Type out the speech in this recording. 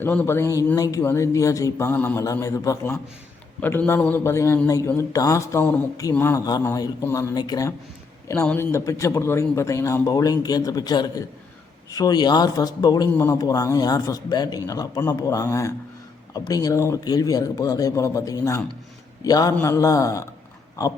இதில் வந்து பார்த்திங்கன்னா இன்றைக்கி வந்து இந்தியா ஜெயிப்பாங்க நம்ம எல்லாருமே எதிர்பார்க்கலாம். பட் இருந்தாலும் வந்து பார்த்திங்கன்னா இன்றைக்கி வந்து டாஸ் தான் ஒரு முக்கியமான காரணமாக இருக்கும்னு நான் நினைக்கிறேன். ஏன்னா வந்து இந்த பிச்சை பொறுத்த வரைக்கும் பார்த்திங்கன்னா பவுலிங்க்கு ஏற்ற பிச்சாக இருக்குது. ஸோ யார் ஃபஸ்ட் பவுலிங் பண்ண போகிறாங்க, யார் ஃபஸ்ட் பேட்டிங் நல்லா பண்ண போகிறாங்க அப்படிங்கிறதும் ஒரு கேள்வியாக இருக்க போது. அதே போல் பார்த்திங்கன்னா யார் நல்லா